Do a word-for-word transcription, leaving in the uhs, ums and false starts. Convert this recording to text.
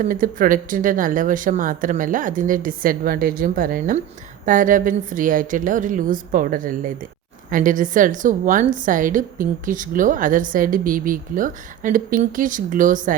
സമയത്ത് പ്രൊഡക്റ്റിന്റെ നല്ല വശം മാത്രമല്ല, അതിന്റെ ഡിസഡ്വാൻറ്റേജും പറയണം. പാരാബിൻ ഫ്രീ ആയിട്ടുള്ള ഒരു ലൂസ് പൗഡർ അല്ല ഇത്. And results, one side pinkish glow, other side B B glow, and pinkish glow.